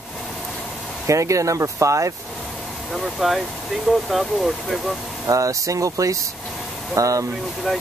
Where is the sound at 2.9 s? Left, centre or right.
Centre.